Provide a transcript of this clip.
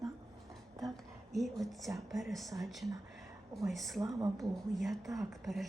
Так, і оця пересаджена. Ой, слава Богу, я так переживала.